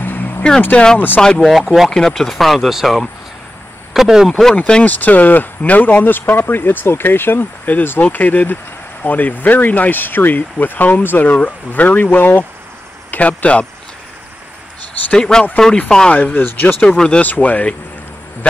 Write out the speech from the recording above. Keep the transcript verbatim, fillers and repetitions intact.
Here I'm standing out on the sidewalk walking up to the front of this home. A couple of important things to note on this property: its location. It is located on a very nice street with homes that are very well kept up. State Route thirty-five is just over this way.